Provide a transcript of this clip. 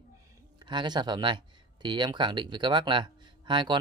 Hai cái sản phẩm này thì em khẳng định với các bác là hai con.